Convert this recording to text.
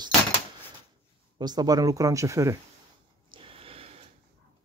Ăsta bare lucra în CFR.